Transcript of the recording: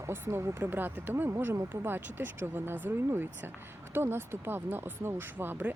Основу прибрати, то ми можемо побачити, що вона зруйнується. Хто наступав на основу швабри?